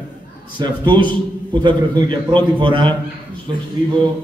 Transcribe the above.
Σε αυτούς που θα βρεθούν για πρώτη φορά στο στίβο.